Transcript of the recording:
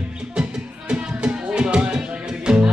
Old eyes, I gotta get.